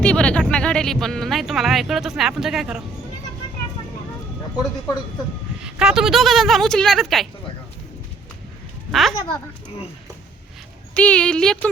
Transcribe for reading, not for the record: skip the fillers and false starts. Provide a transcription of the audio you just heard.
ती बरं घटना घडली, पण नाही तुम्हाला काय कळतच नाही. आपण तर काय करावं? पडू दे, पडू दे, चल. का तुम्ही दोघं जण जाऊन उचलणार आहेत काय? चला का? हा. बाबा. ती लेक.